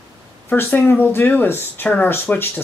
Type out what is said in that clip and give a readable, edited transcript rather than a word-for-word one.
First thing we'll do is turn our switch to